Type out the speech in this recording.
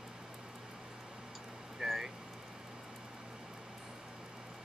Okay.